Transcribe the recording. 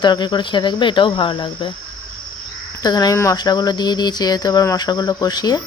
তরকারি করে খেয়ে দেখবে, এটাও ভালো লাগবে। তো এখানে আমি মশলাগুলো দিয়ে দিয়েছি, যেহেতু আবার মশলাগুলো কষিয়ে।